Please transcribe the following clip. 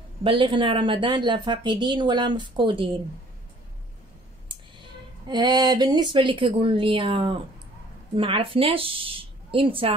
بلغنا رمضان لا فاقدين ولا مفقودين. بالنسبة اللي كيقولوا لي ما عرفناش إمتى.